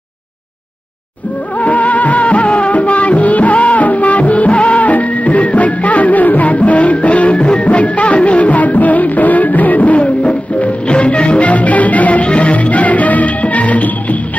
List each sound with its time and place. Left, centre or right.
1.6 s music: left